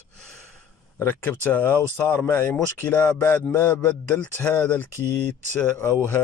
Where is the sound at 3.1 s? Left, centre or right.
Left.